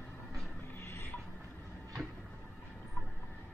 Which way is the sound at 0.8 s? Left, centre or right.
Left.